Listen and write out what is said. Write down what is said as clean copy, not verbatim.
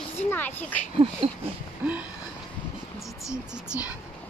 Иди нафиг. Идите, идите.